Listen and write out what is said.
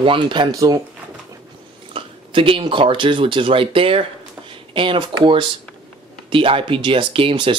One pencil, the game cartridge, which is right there, and of course the IPGS game system.